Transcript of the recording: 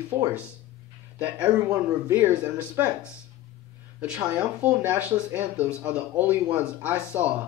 Force that everyone reveres and respects. The triumphal nationalist anthems are the only ones I saw.